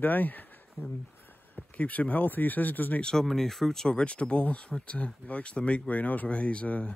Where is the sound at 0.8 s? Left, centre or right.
Left.